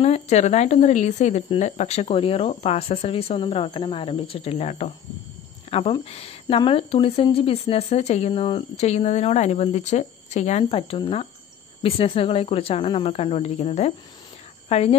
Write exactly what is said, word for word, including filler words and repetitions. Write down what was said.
ചെറുതായിട്ടൊന്ന് റിലീസ് ചെയ്തിട്ടുണ്ട്, പക്ഷേ കൊറിയറോ പാർസൽ സർവീസോ ഒന്നും പ്രവർത്തനം ആരംഭിച്ചിട്ടില്ല കേട്ടോ. അപ്പം നമ്മൾ തുണിസഞ്ചി ബിസിനസ് ചെയ്യുന്ന ചെയ്യുന്നതിനോടനുബന്ധിച്ച് ചെയ്യാൻ പറ്റുന്ന ബിസിനസ്സുകളെക്കുറിച്ചാണ് നമ്മൾ കണ്ടുകൊണ്ടിരിക്കുന്നത്. കഴിഞ്ഞ